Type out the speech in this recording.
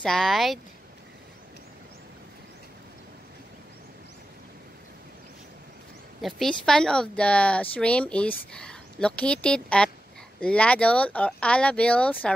Side. The fish pond of the shrimp is located at Ladol or Alabel,